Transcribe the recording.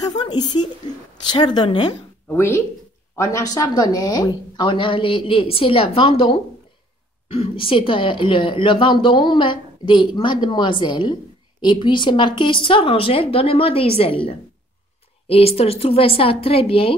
Avons ici Chardonnay. Oui, on a Chardonnay. Oui. On a c'est le Vendôme. C'est le Vendôme des Mademoiselles. Et puis, c'est marqué Sœur Angèle, donnez-moi des ailes. Et je trouvais ça très bien.